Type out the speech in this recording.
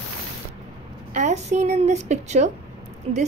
As seen in this picture, this